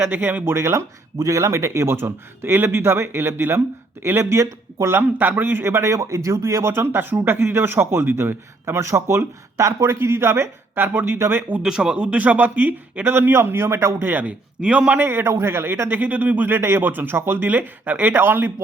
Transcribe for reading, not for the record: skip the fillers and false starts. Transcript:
দেখে আমি বলে গেলাম, বুঝে গেলাম এটা এ বচন। তো এলএফ দিতে হবে, এলএফ দিলাম। তো এলএফ দিয়ে করলাম। তারপরে কি, এবারে যেহেতু এ বচন, তার শুরুটা কি দিতে হবে? সকল দিতে হবে। তার মানে সকল। তারপরে কি দিতে হবে? তারপর দিতে হবে উদ্দেশ্যপদ। উদ্দেশ্যপদ কি? এটা তো নিয়ম, নিয়ম এটা উঠে যাবে। নিয়ম মানে এটা উঠে গেল। এটা দেখেই তো তুমি বুঝলে এটা এ বচন, সকল দিলে এটা অনলি।